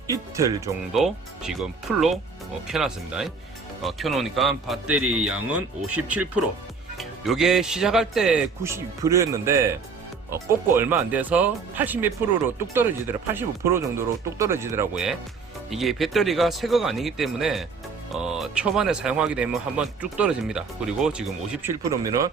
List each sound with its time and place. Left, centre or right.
0.1 s speech: centre
5.5 s speech: right
7.0 s speech: centre